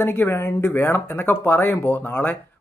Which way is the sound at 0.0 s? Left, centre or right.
Left.